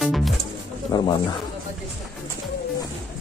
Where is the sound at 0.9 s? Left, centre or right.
Centre.